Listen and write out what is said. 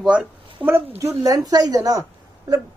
Work, मतलब जो length size है ना, मतलब।